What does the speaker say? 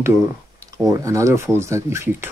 Or another folds that if you